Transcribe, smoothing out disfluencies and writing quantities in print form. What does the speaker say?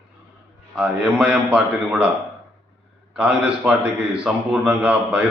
ఆ ఎంఐఎం పార్టీని కూడా కాంగ్రెస్ పార్టీకి సంపూర్ణంగా.